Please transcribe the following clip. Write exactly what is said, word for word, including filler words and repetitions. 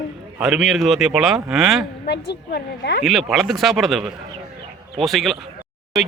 அருமையாக இருக்குது பார்த்தியா பழம்? ஆ? பஜ்ஜிக்கு போடுறதா? இல்லை, பழத்துக்கு சாப்பிட்றது பூசைக்கெல்லாம்.